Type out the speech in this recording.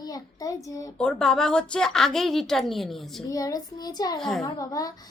একটাই যে ওর বাবা হচ্ছে আগেই রিটার্ন নিয়ে নিয়েছে, ভিআরএস নিয়েছে। আর আমার বাবা।